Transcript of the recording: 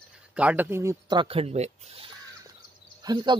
Garden Uttarakhand में। हल्का।